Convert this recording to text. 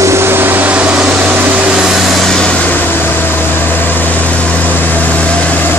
(no speech)